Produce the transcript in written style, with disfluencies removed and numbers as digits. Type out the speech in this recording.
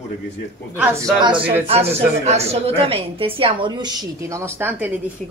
Che si è Assolutamente, siamo riusciti, nonostante le difficoltà.